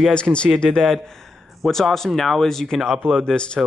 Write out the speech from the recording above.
You guys can see it did that. What's awesome now is you can upload this to